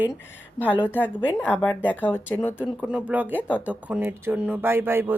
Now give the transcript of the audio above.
ভালো থাকবেন। আবার দেখা হচ্ছে নতুন কোনো ব্লগে। ততক্ষণের জন্য বাই বাই।